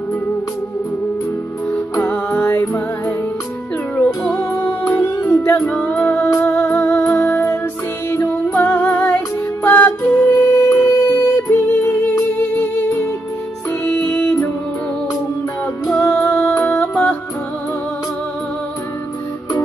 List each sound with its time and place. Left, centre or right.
1.7 s music: left
2.5 s music: left
3.9 s music: centre
4.4 s music: left
4.6 s music: left
10.7 s music: left; by 14.5 s centre
16.0 s music: left